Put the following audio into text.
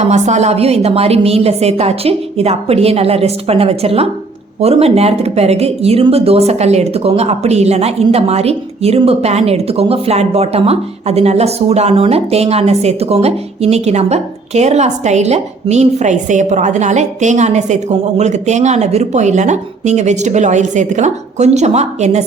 மசாலாவையும் இந்த மாதிரி மீனில் சேர்த்தாச்சு. இதை அப்படியே நல்லா ரெஸ்ட் பண்ண வச்சிடலாம். ஒரு மணி நேரத்துக்கு பிறகு இரும்பு தோசைக்கல் எடுத்துக்கோங்க. அப்படி இல்லைன்னா இந்த மாதிரி இரும்பு பேன் எடுத்துக்கோங்க, ஃப்ளாட் பாட்டமாக. அது நல்லா சூடானோன்னு தேங்காய் எண்ணெய் சேர்த்துக்கோங்க. இன்றைக்கி நம்ம கேரளா ஸ்டைலில் மீன் ஃப்ரை செய்ய போகிறோம். அதனால தேங்காய் எண்ணெய் சேர்த்துக்கோங்க. உங்களுக்கு தேங்காய் எண்ணெய் விருப்பம் இல்லைன்னா நீங்கள் வெஜிடபிள் ஆயில் சேர்த்துக்கலாம். கொஞ்சமாக எண்ணெய்.